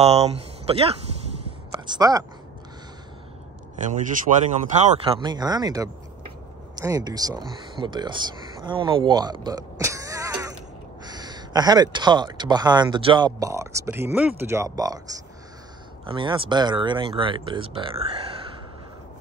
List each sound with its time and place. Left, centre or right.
0.0 s speech: centre
2.0 s speech: centre
4.3 s speech: centre
16.1 s speech: centre